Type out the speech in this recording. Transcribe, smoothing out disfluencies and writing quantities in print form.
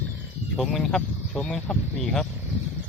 ชมกันครับ ชมกันครับนี่ครับ